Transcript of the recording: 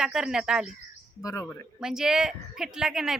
करण्यात आली. बरोबर आहे. म्हणजे फिटला की नाही?